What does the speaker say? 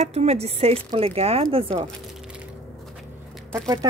Uma de 6 polegadas, ó. Pra cortar.